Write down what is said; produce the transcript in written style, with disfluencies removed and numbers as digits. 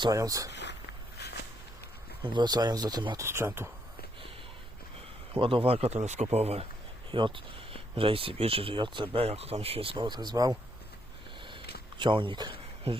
Wracając do tematu sprzętu. Ładowarka teleskopowa JCB czy JCB, jak to tam się zwał, tak zwał. Ciągnik.